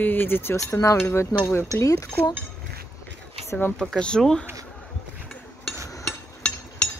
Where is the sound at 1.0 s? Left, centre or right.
Left.